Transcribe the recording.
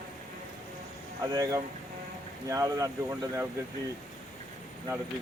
അദ്ദേഹം ഞാറ് നട്ടുകൊണ്ട് നെൽകൃഷി നടത്തി.